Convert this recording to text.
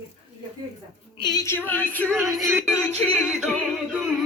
Yapıyor güzel. İyi ki varsın, iyi ki doğdun.